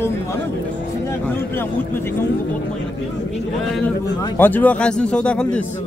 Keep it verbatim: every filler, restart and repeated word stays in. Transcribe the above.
Hoji buva, qaysini savdo qildingiz?